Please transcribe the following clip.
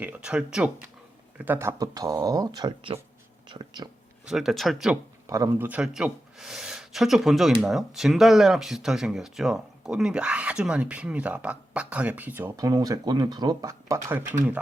철쭉. 일단 답부터 철쭉, 철쭉. 쓸 때 철쭉, 발음도 철쭉. 철쭉 본 적 있나요? 진달래랑 비슷하게 생겼죠. 꽃잎이 아주 많이 핍니다. 빡빡하게 피죠. 분홍색 꽃잎으로 빡빡하게 핍니다.